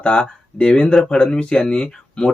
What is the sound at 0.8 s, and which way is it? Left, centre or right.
Speech, centre.